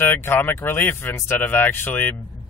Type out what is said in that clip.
Comic relief instead of actually